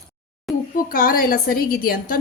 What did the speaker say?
ಉಪ್ಪು ಖಾರ ಎಲ್ಲ ಸರಿಗಿದೆಯಾ ಅಂತ.